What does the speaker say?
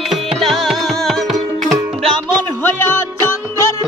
ব্রাহ্মণ হইয়া।